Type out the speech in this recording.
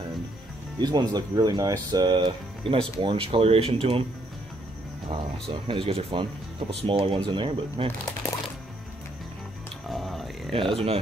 And these ones look really nice, a nice orange coloration to them. So yeah, these guys are fun. A couple smaller ones in there, but man. Yeah. Yeah, those are nice.